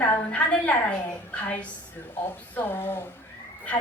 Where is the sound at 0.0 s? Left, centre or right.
Left.